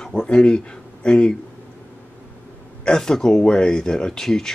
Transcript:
or any ethical way that a teacher